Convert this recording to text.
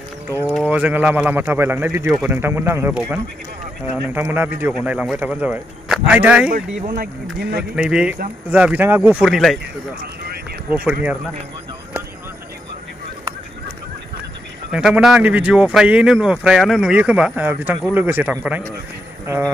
थ' जोङो लामा लामा थाबायलांनाय भिडिअखौ नोंथांमोननो आं होबावगोन, नोंथांमोना भिडिअखौ नायलांबाय थाबानो जाबाय। आयदाय नैबे जा बिथाङा गफुरनिलाय, गफुरनि आरोना। नोंथांमोना आंनि भिडिअ फ्रायानो नुयो खोमा बिथांखौ लोगोसे थांफानाय।